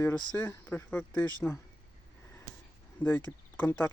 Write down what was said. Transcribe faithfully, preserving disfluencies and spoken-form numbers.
Роси профілактично. Деякі контакти.